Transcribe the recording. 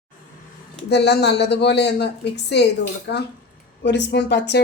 ഇതെല്ലാം നല്ലതുപോലെ ഒന്ന് മിക്സ് ചെയ്ത് കൊടുക്കാം. ഒരു സ്പൂൺ പച്ച.